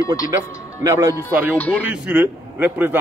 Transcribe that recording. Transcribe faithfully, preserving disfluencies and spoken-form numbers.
Ko ci def ne Abdoulaye Diouf Sarr, yow boo réussir rek président.